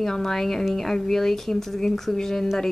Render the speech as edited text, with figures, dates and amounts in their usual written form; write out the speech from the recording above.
Online, I mean, I really came to the conclusion that